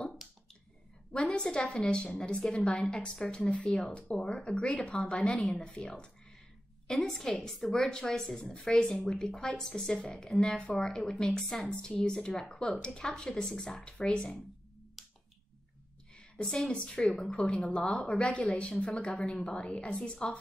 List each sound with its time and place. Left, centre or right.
1.1 s a woman's voice: centre
15.0 s finger snapping: centre
16.2 s a woman's voice: centre
17.6 s a woman's voice: centre
17.8 s a woman's voice: centre
19.5 s a woman's voice: left